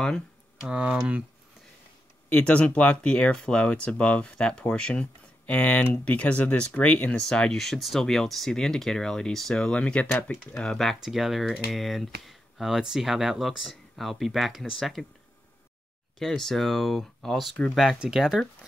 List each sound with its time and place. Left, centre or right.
0.6 s speech: centre
2.2 s speech: left; by 15.0 s centre
16.2 s speech: centre
17.9 s speech: centre